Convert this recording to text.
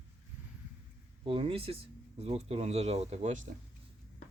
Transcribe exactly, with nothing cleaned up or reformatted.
Полумісяць з двох сторон зажав, так, бачите?